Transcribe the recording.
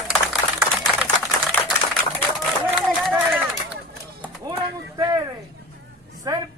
Juran ustedes ser